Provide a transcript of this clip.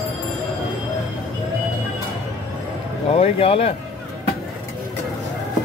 हाँ भाई क्या हाल है?